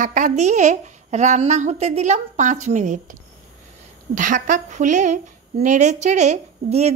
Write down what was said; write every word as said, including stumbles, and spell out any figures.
ঢাকা দিয়ে রান্না হতে দিলাম পাঁচ মিনিট। ঢাকা খুলে নেড়ে চেড়ে দিয়ে।